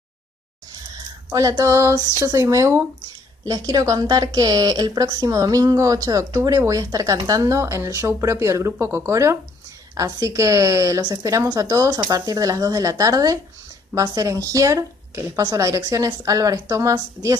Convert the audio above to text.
Hola a todos, yo soy Meu. Les quiero contar que el próximo domingo 8 de octubre voy a estar cantando en el show propio del grupo Kokoro. Así que los esperamos a todos a partir de las 2 de la tarde. Va a ser en Gier, que les paso la dirección, es Álvarez Thomas 10.